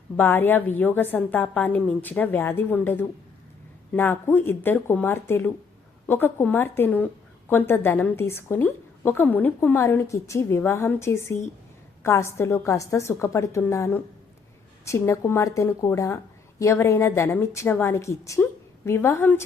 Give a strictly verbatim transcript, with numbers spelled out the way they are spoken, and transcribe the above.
భార్యా వియోగ సంతాపాన్ని మించిన వ్యాధి ఉండదు. నాకు ఇద్దరు కుమార్తెలు. ఒక కుమార్తెను కొంత ధనం తీసుకుని ఒక ముని కుమారునికిచ్చి వివాహం చేసి కాస్తలో కాస్త సుఖపడుతున్నాను. చిన్న కుమార్తెను కూడా ఎవరైనా ధనమిచ్చిన వానికి ఇచ్చి వివాహం.